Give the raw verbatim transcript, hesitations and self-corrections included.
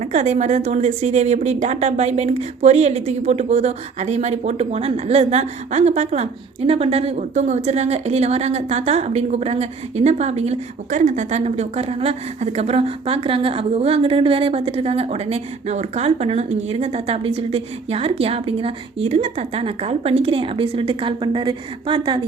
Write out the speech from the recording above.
எனக்கு அதே மாதிரி தான் தோணுது. ஸ்ரீதேவி எப்படி டாட்டா பை பைன்னு பொறி அள்ளி தூக்கி போட்டு போகுதோ அதே மாதிரி போட்டு போனால் நல்லது தான். வாங்க பார்க்கலாம் என்ன பண்ணுறாரு. தூங்க வச்சிடுறாங்க. வெளியில் வராங்க. தாத்தா அப்படின்னு கூப்பிட்றாங்க. என்னப்பா அப்படிங்கிற, உட்காருங்க தாத்தான்னு அப்படி உட்காடுறாங்களா. அதுக்கப்புறம் பார்க்குறாங்க. அவங்க அவங்க அங்கிட்டு அங்கிட்டு வேலையை பார்த்துட்டு இருக்காங்க. உடனே நான் ஒரு கால் பண்ணணும், நீங்கள் இருங்க தாத்தா அப்படின்னு சொல்லிட்டு, யாருக்கு யா அப்படிங்கிறா. இருங்க தாத்தா நான் கால் பண்ணிக்கிறேன் அப்படின்னு சொல்லிட்டு கால் பண்ணுறாரு. பார்த்தா அது